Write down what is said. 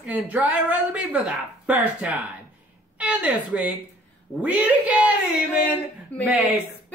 And try a recipe for the first time. And this week, we can't even make.